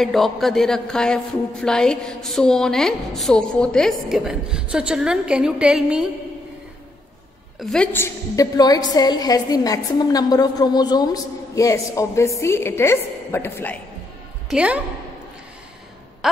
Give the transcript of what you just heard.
Dog का दे रखा है, fruit fly, so on and so forth is given. So children, can you tell me which diploid cell has the maximum number of chromosomes? Yes, obviously it is butterfly. Clear?